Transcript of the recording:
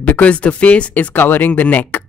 because the face is covering the neck.